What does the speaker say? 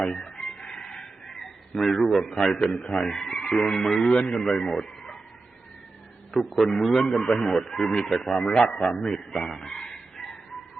ไม่รู้ว่าใครเป็นใครคือมันเหมือนกันไปหมด ทุกคนเหมือนกันไปหมดคือมีแต่ความรักความเมตตา